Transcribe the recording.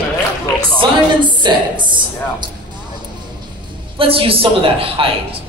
Simon Says. Let's use some of that height.